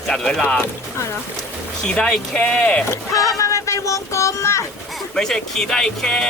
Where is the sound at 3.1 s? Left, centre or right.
Left.